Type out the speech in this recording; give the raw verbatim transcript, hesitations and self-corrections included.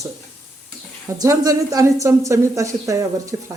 झणझणीत आणि चमचमीत अशी तव्यावरची फ्राय.